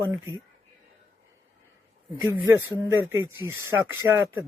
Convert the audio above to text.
पण ती दिव्य सुंदरतेची साक्षात.